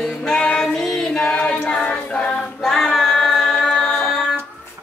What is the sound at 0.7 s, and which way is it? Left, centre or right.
Music, centre.